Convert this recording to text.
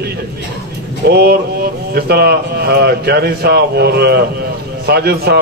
और जिस तरह कियानी साहब और साजिद साहब।